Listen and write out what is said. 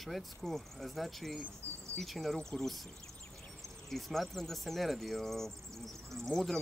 Švedsku znači ići na ruku Rusiji. I smatram da se ne radi o mudrom.